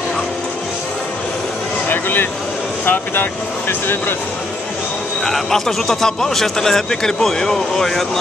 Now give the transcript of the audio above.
Jæja, Gulli, tap í dag, fyrstu viðbrögð? Ja, alltaf súrt að tapa og sérstaklega þegar bikar í boði og hérna.